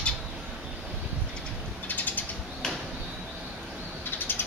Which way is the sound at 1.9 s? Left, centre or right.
Left.